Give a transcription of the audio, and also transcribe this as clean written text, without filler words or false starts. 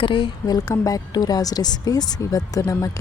Welcome back to Raj Recipes. ಇವತ್ತು ನಮ್ಮ.